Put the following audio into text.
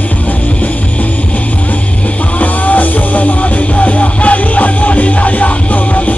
Ayuda humanitaria, ayuda solidaria.